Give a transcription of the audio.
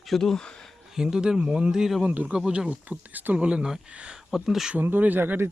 শুধু হিন্দুদের মন্দির এবং দুর্গাপূজার উৎপত্তিস্থল বলে নয়, অত্যন্ত সুন্দর এই জায়গাটি।